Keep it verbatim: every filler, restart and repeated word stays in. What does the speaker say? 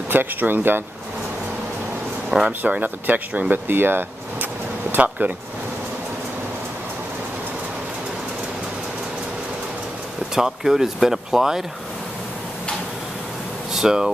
Texturing done. Or I'm sorry, not the texturing, but the, uh, the top coating. The top coat has been applied. So.